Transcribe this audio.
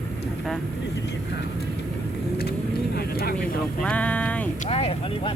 นะคะ ทีนี้ก็จะมีดอกไม้